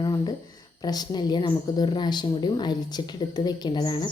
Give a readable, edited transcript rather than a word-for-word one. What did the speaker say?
കൊണ്ട് പ്രശ്നമില്ല. നമുക്കിതൊരു പ്രാവശ്യം കൂടിയും അരിച്ചിട്ടെടുത്ത് വെക്കേണ്ടതാണ്.